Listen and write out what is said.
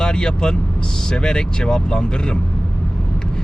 Yapın, severek cevaplandırırım.